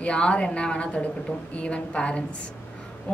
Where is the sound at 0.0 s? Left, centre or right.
Centre.